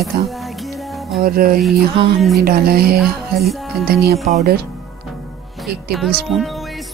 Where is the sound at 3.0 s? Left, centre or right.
Centre.